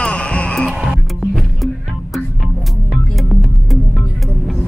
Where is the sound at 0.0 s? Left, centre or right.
Left.